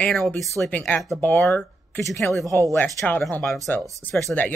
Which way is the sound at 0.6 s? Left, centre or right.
Left.